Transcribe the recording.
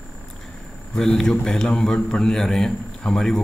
जो पहला हम वर्ड पढ़ने जा रहे हैं हमारी।